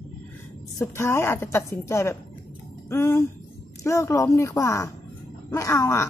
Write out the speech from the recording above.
สุดท้ายอาจจะตัดสินใจแบบ เลิกล้มดีกว่า ไม่เอาอ่ะ